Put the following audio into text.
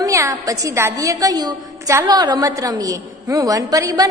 રમ્યા પછી દાદીએ કહ્યું, ચાલો રમત રમીએ. હું વનપરી.